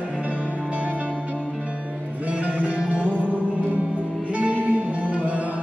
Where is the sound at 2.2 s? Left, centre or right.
Right.